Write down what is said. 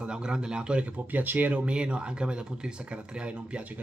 Da un grande allenatore che può piacere o meno, anche a me dal punto di vista caratteriale non piace.